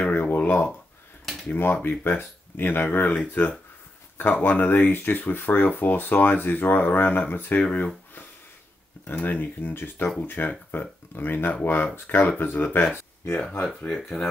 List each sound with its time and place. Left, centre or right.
0.0 s a sound: left
1.5 s speech: left
13.8 s speech: centre